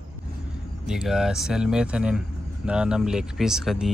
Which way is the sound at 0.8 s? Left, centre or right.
Centre.